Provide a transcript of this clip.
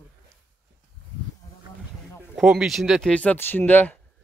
Kombi içinde, tesisat içinde.